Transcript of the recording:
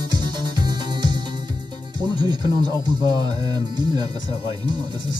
Und natürlich könnt ihr uns auch über E-Mail-Adresse erreichen. Das ist